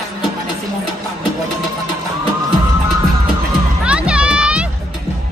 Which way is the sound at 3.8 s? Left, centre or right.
Centre.